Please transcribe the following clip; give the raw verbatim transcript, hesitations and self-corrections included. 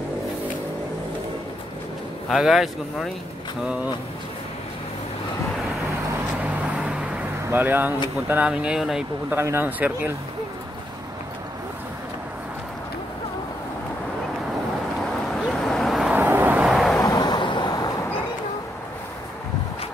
Hi guys, good morning. Uh, bali ang punta namin ngayon ay pupunta kami ng circle.